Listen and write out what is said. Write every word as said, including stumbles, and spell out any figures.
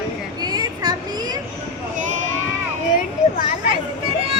Kids happy? ఏంటి వాళ్ళ?